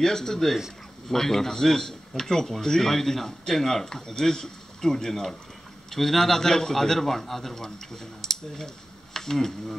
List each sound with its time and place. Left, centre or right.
0.0 s speech: centre